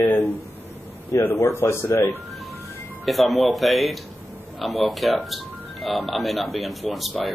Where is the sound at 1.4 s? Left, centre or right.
Left.